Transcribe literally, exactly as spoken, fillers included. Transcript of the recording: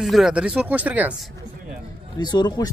Yuradi. Resor qo'shtirgansiz. Resori.